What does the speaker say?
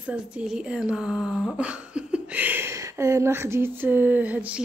القصاص ديالي أنا خديت هاد.